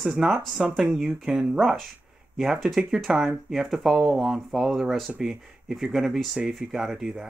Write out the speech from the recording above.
This is not something you can rush. You have to take your time. You have to follow along, follow the recipe. If you're going to be safe, you got to do that.